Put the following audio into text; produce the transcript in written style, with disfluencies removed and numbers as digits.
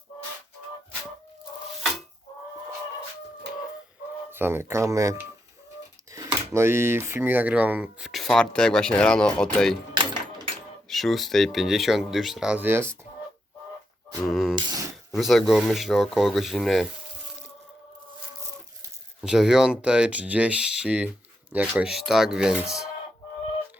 Zamykamy. No i filmik nagrywam w czwartek właśnie rano o tej 6:50 już teraz jest. Wrzucę go, myślę, około godziny 9:30, jakoś tak, więc.